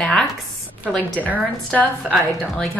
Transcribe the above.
Snacks for like dinner and stuff. I don't really count.